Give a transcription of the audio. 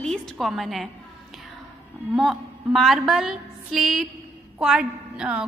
Least common है। Marble, slate,